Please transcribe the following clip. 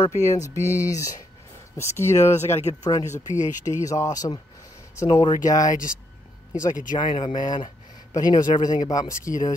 Scorpions, bees, mosquitoes. I got a good friend who's a PhD. He's awesome. He's an older guy. Just he's like a giant of a man, but he knows everything about mosquitoes.